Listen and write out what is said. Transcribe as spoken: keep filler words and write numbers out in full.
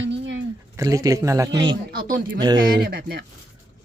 นี่ไง ต้นเล็กๆน่ารักนี่ เอาต้นที่มันแพ้เนี่ยแบบเนี้ย